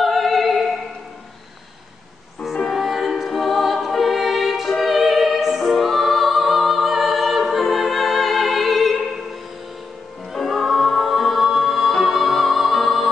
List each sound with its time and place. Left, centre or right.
0.0 s opera: centre
2.4 s music: centre
10.3 s music: centre